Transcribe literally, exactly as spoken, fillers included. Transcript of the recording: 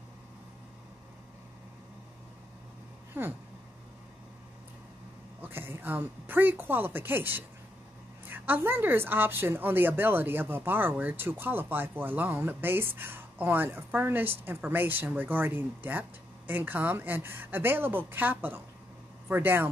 Hmm. Okay, um, pre-qualification. A lender's option on the ability of a borrower to qualify for a loan based on furnished information regarding debt, income, and available capital for down.